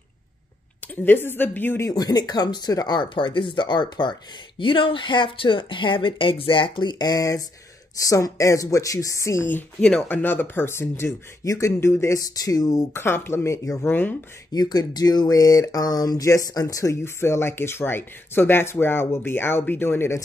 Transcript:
This is the beauty when it comes to the art part. This is the art part. You don't have to have it exactly as what you see, you know, another person do. You can do this to complement your room. You could do it just until you feel like it's right. So that's where I will be. I'll be doing it until